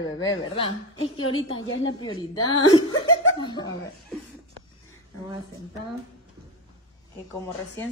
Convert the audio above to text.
Bebé, ¿verdad? Es que ahorita ya es la prioridad. A ver. Vamos a sentar. Que como recién